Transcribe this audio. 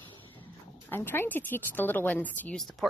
I'm trying to teach the little ones to use the